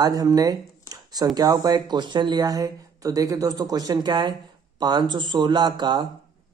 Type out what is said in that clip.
आज हमने संख्याओं का एक क्वेश्चन लिया है। तो देखिए दोस्तों, क्वेश्चन क्या है, 516 का।